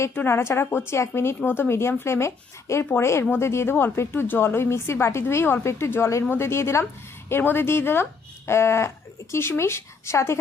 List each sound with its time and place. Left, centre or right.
0.3 s a woman's voice: left